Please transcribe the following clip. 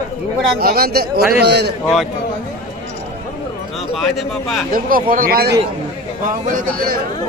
ఇవి కూడా అంతే. ఓకే.